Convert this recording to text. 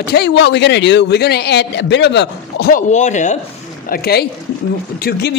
I tell you what we're going to do. We're going to add a bit of a hot water, okay, to give